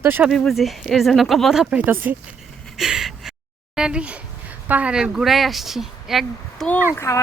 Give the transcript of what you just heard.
তো সবই বুঝি, এর জন্য কপাল থাপড়াইতেছি। পাহাড়ের গোড়ায় আসছি, একদম খাওয়া।